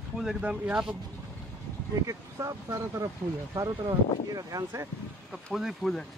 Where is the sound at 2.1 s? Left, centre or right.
Right.